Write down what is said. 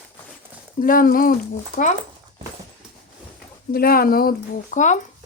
Для ноутбука. Для ноутбука.